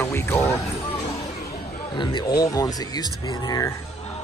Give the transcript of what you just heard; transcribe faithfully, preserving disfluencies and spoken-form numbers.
A week old. And then the old ones that used to be in here.